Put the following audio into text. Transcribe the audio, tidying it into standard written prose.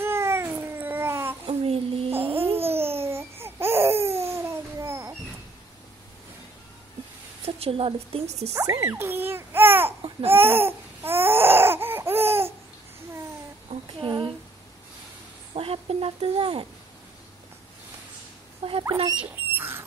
Oh, really? Such a lot of things to say. Oh, not that. Okay. What happened after that? What happened after?